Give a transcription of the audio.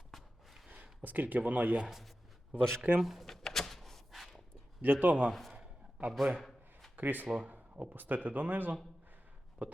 Оскільки воно є важким, для того, аби крісло опустити донизу,